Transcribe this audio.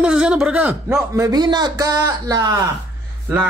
Andas haciendo por acá? No, me vine acá la.